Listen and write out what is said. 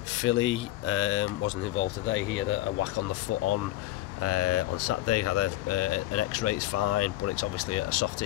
Philly wasn't involved today. He had a whack on the foot on Saturday, had an X-ray, it's fine, but it's obviously a soft